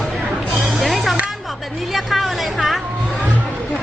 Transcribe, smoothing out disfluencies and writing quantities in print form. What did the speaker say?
เดี๋ยวให้ชาวบ้านบอกแบบนี้เรียกข้าวอะไรคะ?